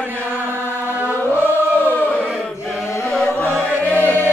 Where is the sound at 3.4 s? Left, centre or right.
Left.